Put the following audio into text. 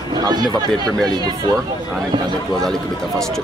I've never played Premier League before, and it was a little bit of a